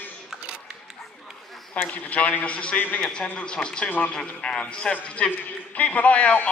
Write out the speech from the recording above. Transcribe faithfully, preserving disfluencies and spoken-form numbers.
Thank you for joining us this evening. Attendance was two hundred and seventy-two. Keep an eye out.